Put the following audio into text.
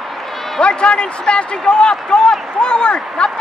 Vartan and Sebastian, go up, forward, not